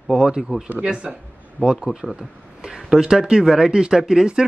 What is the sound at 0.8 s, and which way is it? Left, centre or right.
Speech, right.